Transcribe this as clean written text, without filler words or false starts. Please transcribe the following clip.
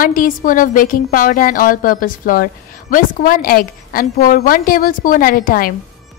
1 teaspoon of baking powder and all-purpose flour. Whisk 1 egg and pour 1 tablespoon at a time.